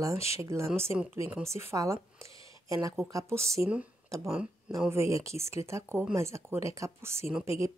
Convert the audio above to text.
Sheglam, não sei muito bem como se fala. É na cor cappuccino, tá bom? Não veio aqui escrita a cor, mas a cor é cappuccino. Peguei.